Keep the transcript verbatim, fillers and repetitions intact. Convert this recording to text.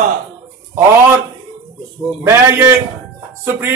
और मैं ये सुप्रीम।